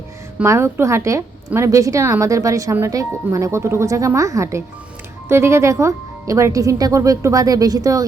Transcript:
মাও একটু হাঁটে, মানে বেশিটা না, আমাদের বাড়ির সামনেটাই মানে কতটুকু জায়গা মা হাঁটে। তো এদিকে দেখো এবারে টিফিনটা করবো একটু বাদে, বেশি তো।